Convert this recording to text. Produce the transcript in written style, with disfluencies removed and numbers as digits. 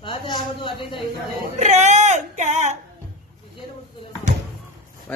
Ronca.